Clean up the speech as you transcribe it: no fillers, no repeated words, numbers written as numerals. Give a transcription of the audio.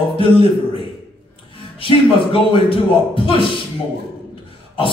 Of delivery. She must go into a push mode, a